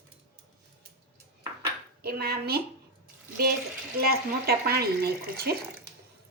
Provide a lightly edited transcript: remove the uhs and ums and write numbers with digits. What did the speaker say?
એમાં મેં 2 ગ્લાસ મોટા પાણી નાખ્યું છે.